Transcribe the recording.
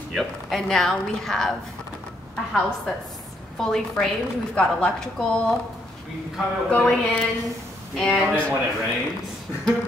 Yep. And now we have a house that's fully framed. We've got electrical going in, and when it rains.